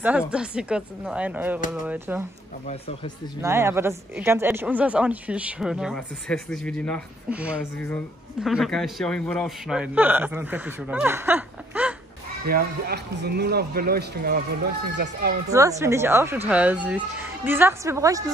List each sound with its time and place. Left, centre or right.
0.2 s speech: centre
3.3 s speech: centre
12.4 s speech: right
15.8 s a woman's voice: centre